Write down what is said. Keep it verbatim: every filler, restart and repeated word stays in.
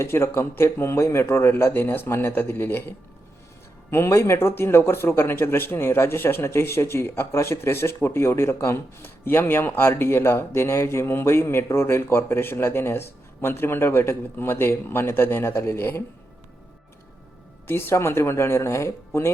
रक्कम थेट मुंबई मेट्रो रेलला देण्यास मान्यता दिलेली आहे. मुंबई मेट्रो तीन लवकर सुरू करण्याच्या दृष्टीने राज्य शासनाच्या हिश्श्याची अकराशे त्रेसष्ट कोटी एवढी रक्कम M M R D एला देण्याऐवजी मुंबई मेट्रो रेल कॉर्पोरेशनला देण्यास मंत्रिमंडळ बैठकीमध्ये मान्यता देण्यात आलेली आहे. तिसरा मंत्रिमंडळ निर्णय आहे, पुणे.